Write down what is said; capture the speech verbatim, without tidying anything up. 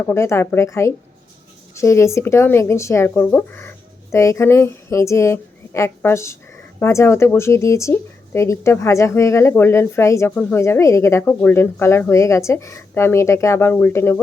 করে তারপরে খাই। সেই রেসিপিটাও আমি একদিন শেয়ার করব। তো এখানে এই যে এক পাশ ভাজা হতে বসিয়ে দিয়েছি। তো এই দিকটা ভাজা হয়ে গেলে গোল্ডেন ফ্রাই যখন হয়ে যাবে, এদিকে দেখো গোল্ডেন কালার হয়ে গেছে, তো আমি এটাকে আবার উল্টে নেব।